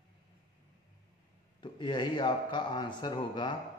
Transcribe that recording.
तो यही आपका आंसर होगा।